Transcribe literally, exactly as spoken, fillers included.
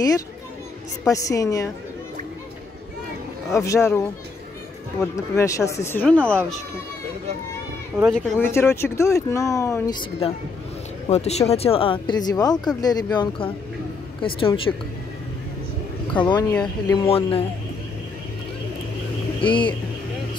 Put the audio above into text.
Спасение в жару. Вот, например, сейчас я сижу на лавочке. Вроде как бы ветерочек дует, но не всегда. Вот, еще хотела... А, переодевалка для ребенка. Костюмчик. Колония лимонная. И